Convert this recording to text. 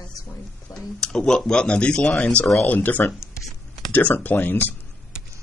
XY plane. Well, now these lines are all in different planes.